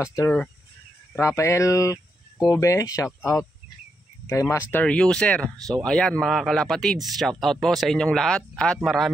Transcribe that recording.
Master Rafael Kobe, shout out kay Master User. So ayan mga kalapatids, shout out po sa inyong lahat at marami.